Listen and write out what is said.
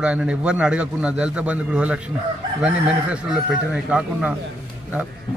ఆయన ఎవరిని అడగకున్నా దళిత బంధు, గృహలక్ష్మి ఇవన్నీ మేనిఫెస్టోలో పెట్టినవి కాకుండా.